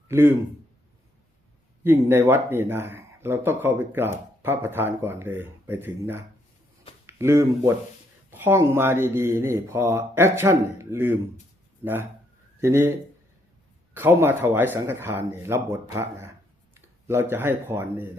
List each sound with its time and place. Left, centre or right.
0.1 s speech: centre
1.8 s speech: centre
12.5 s a man's voice: centre
13.9 s speech: centre